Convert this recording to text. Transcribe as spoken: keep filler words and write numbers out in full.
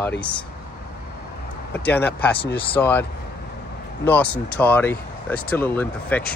But down that passenger side, nice and tidy. Those two little imperfections.